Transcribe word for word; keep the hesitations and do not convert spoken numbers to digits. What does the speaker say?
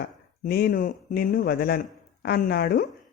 నేను నిన్ను వదలను అన్నాడు.